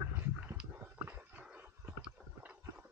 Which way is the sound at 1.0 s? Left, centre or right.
Right.